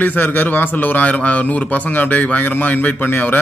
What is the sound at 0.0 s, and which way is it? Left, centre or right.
A man's voice, left.